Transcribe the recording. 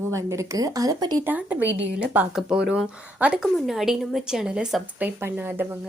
வந்திருக்கு. அதை பற்றி தான் இந்த வீடியோவில் பார்க்க போகிறோம். அதுக்கு முன்னாடி நம்ம சேனலை சப்ஸ்கிரைப் பண்ணாதவங்க